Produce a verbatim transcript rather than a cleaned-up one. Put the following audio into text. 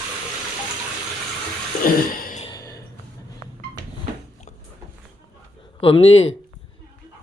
엄니.